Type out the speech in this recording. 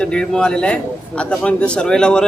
Did मिळालेलं आहे. आतापर्यंत सर्वेलावर.